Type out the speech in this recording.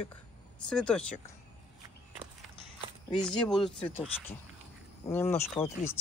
Цветочек. Везде будут цветочки. Немножко вот листья.